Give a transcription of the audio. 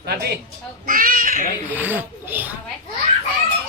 ભાભી.